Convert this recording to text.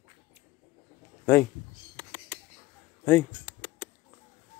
Vem. Vem.